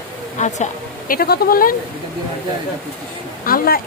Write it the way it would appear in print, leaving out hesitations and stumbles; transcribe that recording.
আচ্ছা, এটা কত বললেন? আল্লাহ।